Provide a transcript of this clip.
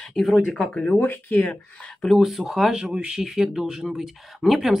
И вроде как легкие, плюс ухаживающий эффект должен быть. Мне прям